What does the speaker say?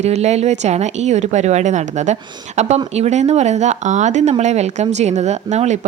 തിരുവല്ലയിൽ വെച്ചാണ് ഈ ഒരു പരിപാടി നടന്നത്. അപ്പം ഇവിടെ എന്ന് പറയുന്നത് ആദ്യം നമ്മളെ welcome ചെയ്യുന്നത് നമ്മളിപ്പം.